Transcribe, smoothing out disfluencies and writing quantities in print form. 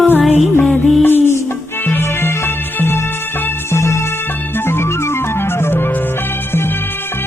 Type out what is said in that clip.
అయినది.